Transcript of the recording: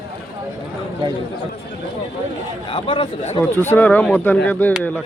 So చూస్తున్నారా, మొత్తానికి అయితే.